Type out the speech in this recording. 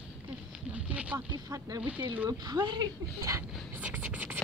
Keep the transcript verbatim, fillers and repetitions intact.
Nou moet jy 'n pakkie vat, nou moet jy loop, hoor. Sik, sik, sik.